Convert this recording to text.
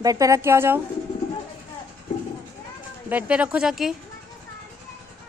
Bed पे रख के आ जाओ, बेड पे रखो जाके।